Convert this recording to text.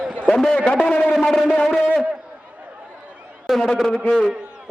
தம்பி கட்டையில் நடக்கிற மாடு அவரு நடக்கிறதுக்கு.